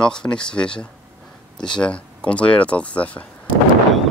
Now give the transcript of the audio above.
Nacht voor niks te vissen. Dus controleer dat altijd even.